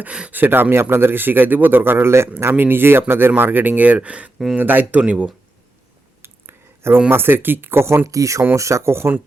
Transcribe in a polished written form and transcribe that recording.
সেটা আমি আপনাদেরকে শিখাই দিব। দরকার হলে আমি নিজেই আপনাদের মার্কেটিংয়ের দায়িত্ব নিব। এবং মাছের কি কখন কি সমস্যা, কখন।